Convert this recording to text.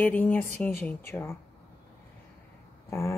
Assim, gente, ó. Tá?